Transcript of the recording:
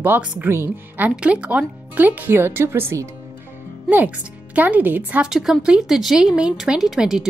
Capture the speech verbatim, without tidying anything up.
Box green and click on Click here to proceed. Next, candidates have to complete the J E E Main twenty twenty-two.